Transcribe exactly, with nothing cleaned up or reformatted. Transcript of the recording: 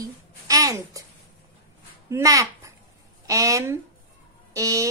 Ant. Map. M A.